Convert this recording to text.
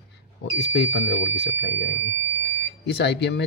और इस पर भी 15 वोल्ट की सप्लाई जाएगी। इस IPM में।